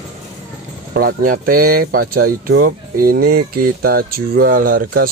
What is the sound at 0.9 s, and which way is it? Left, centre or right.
Speech, right.